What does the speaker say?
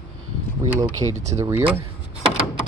Relocated to the rear.